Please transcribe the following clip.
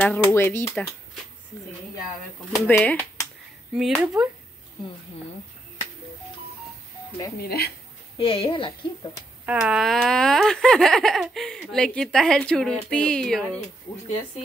La ruedita. Sí, ya a ver cómo. ¿Ve? Mire pues. ¿Ve? Mire. Y ahí se la quito. Ah, le quitas el churutillo. Usted así.